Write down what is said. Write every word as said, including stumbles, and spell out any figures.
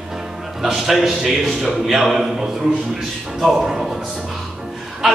Na szczęście jeszcze umiałem odróżnić dobro od zła.